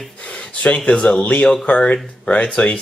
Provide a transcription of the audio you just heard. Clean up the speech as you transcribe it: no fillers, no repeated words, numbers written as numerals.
Strength is a Leo card, right? So you